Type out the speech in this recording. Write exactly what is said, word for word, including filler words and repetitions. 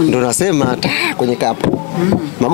Ndio nasema ta kwenye kapu. Mm.